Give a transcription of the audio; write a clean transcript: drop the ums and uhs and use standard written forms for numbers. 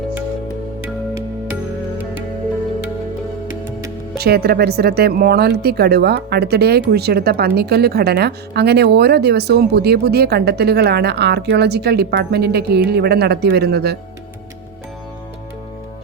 ക്ഷേത്ര പരിസരത്തെ മോണോലിത്തിക് കടുവ, അടുത്തിടെയായി കുഴിച്ചെടുത്ത പന്നിക്കല്ല് ഘടന, അങ്ങനെ ഓരോ ദിവസവും പുതിയ പുതിയ കണ്ടെത്തലുകളാണ് ആർക്കിയോളജിക്കൽ ഡിപ്പാർട്ട്മെന്റിന്റെ കീഴിൽ ഇവിടെ നടത്തിവരുന്നത്.